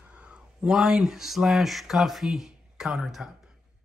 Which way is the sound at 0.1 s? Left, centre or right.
Right.